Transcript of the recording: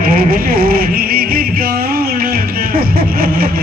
ಅಲ್ಲಿಗೆ ಕಾಣದ.